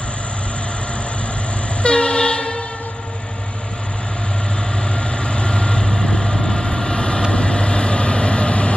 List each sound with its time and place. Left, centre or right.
1.8 s train: left
4.9 s vehicle: left